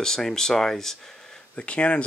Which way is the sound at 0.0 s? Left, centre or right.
Centre.